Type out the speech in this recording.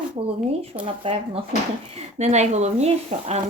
Найголовнішу, напевно, не найголовнішу, а